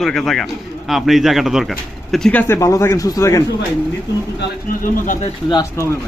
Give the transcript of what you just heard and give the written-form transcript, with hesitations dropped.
দরকার জায়গা, আপনি এই জায়গাটা দরকার। তো ঠিক আছে, ভালো থাকেন, সুস্থ থাকেন। অবশ্যই ভাই, নিত্য নতুন কালেকশনের জন্য যাতে সোজা আসতে হবে ভাই।